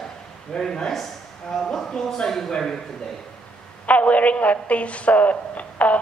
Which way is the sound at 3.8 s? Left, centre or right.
Left.